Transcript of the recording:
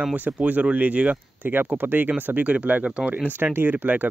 मुझसे पूछ ज़रूर लीजिएगा, ठीक है। आपको पता ही है कि मैं सभी को रिप्लाई करता हूँ और इंस्टेंट ही रिप्लाई करता हूँ।